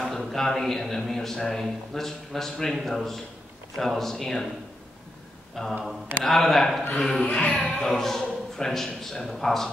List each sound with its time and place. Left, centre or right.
0.0 s a man's voice: centre
5.6 s a man's voice: centre
7.3 s music: left
7.6 s a man's voice: centre